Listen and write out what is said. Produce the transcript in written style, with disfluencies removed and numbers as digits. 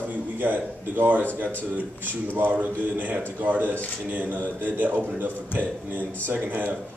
We got the guards got to shooting the ball real good, and they had to guard us, and then that opened it up for Pat. And then the second half,